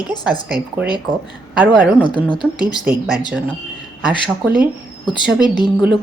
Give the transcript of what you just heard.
Subscribe করে রেখো আরও আরও নতুন নতুন টিপস দেখবার জন্য। আর সকলের উৎসবের দিনগুলো।